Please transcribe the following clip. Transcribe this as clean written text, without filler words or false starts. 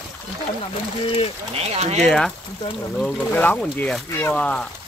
Bên nằm bên kia. Bên kia hả? Còn cái lón bên kia. Wow.